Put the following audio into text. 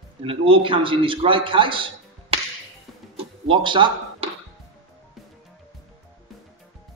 And it all comes in this great case, locks up.